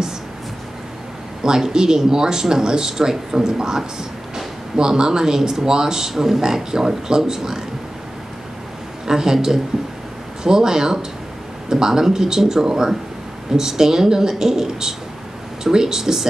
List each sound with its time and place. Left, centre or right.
1.4 s speech: centre
9.0 s speech: centre